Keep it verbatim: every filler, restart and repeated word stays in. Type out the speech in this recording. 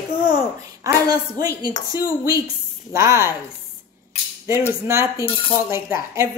Oh, I lost weight in two weeks. Lies. There is nothing called like that. Every